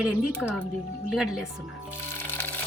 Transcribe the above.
ఉల్లిగడ్డలు వేస్తున్నాను.